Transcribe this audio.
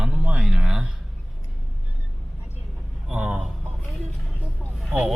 Nonmai na. Oh. Oh.